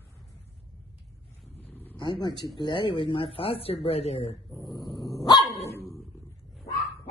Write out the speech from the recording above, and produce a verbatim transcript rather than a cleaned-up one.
I want to play with my foster brother.